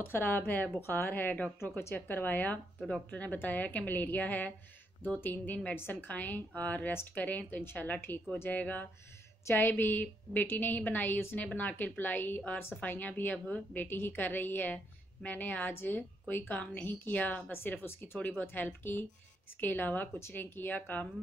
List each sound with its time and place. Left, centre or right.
0.0 s a woman's voice: left
1.6 s a woman's voice: left